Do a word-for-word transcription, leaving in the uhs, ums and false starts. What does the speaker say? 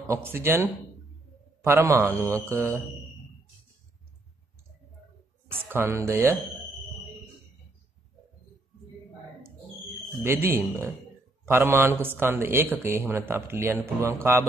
Oxygen පරමාණුවක ස්කන්ධය බෙදීම පරමාණුක ස්කන්ධ ඒකකය, එහෙම නැත්නම් අපිට ලියන්න පුළුවන් කාබන්.